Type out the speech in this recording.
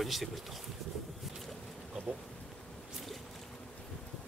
にしてくると。ガボ。